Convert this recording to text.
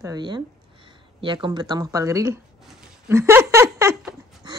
Está bien. Ya completamos para el grill.